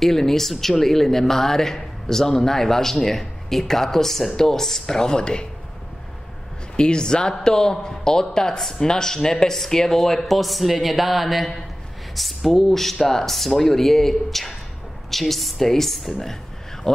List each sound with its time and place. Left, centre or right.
0.0 s speech: centre
6.8 s speech: centre